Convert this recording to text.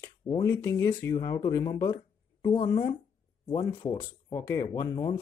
Only thing is you have to remember two unknown, one force. Okay, one known.